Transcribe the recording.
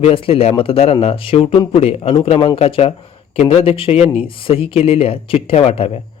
असलेल्या मतदारांना शेवटून पुढे अनुक्रमांकाच्या केंद्राध्यक्ष यांनी सही केलेल्या चिठ्ठ्या वाटाव्या.